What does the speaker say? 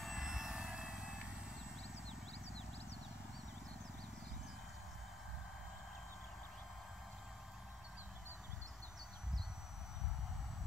(no speech)